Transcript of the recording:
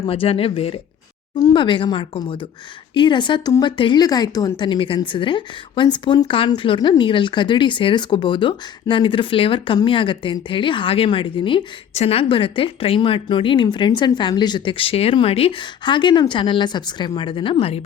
ಮಜಾನೇ ಬೇರೆ. ತುಂಬ ಬೇಗ ಮಾಡ್ಕೊಬೋದು. ಈ ರಸ ತುಂಬ ತೆಳ್ಳಗಾಯಿತು ಅಂತ ನಿಮಗೆ ಅನಿಸಿದ್ರೆ ಒಂದು ಸ್ಪೂನ್ ಕಾರ್ನ್ಫ್ಲೋರ್ನ ನೀರಲ್ಲಿ ಕದಡಿ ಸೇರಿಸ್ಕೋಬೋದು. ನಾನು ಇದ್ರ ಫ್ಲೇವರ್ ಕಮ್ಮಿ ಆಗುತ್ತೆ ಅಂತ ಹೇಳಿ ಹಾಗೆ ಮಾಡಿದ್ದೀನಿ. ಚೆನ್ನಾಗಿ ಬರುತ್ತೆ, ಟ್ರೈ ಮಾಡಿ ನೋಡಿ. ನಿಮ್ಮ friends and family ಜೊತೆಗೆ ಶೇರ್ ಮಾಡಿ. ಹಾಗೆ ನಮ್ಮ ಚಾನಲ್ನ ಸಬ್ಸ್ಕ್ರೈಬ್ ಮಾಡೋದನ್ನು ಮರಿಬೇಡಿ.